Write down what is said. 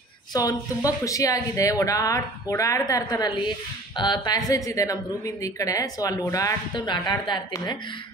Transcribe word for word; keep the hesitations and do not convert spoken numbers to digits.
So ಅವ್ನಿಗೆ ತುಂಬ ಖುಷಿಯಾಗಿದೆ. ಓಡಾಡ್ ಓಡಾಡ್ತಾ ಇರ್ತಾನೆ ಅಲ್ಲಿ. ಪ್ಯಾಸೇಜ್ ಇದೆ ನಮ್ಮ ರೂಮಿಂದ ಈ ಕಡೆ. ಸೊ ಅಲ್ಲಿ ಓಡಾಡ್ತು ಆಟ ಆಡ್ತಾ ಇರ್ತೀನಿ.